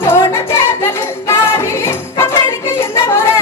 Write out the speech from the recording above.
போன தேர்தலில் காவி கம்பெனிக்கு இந்த முறை.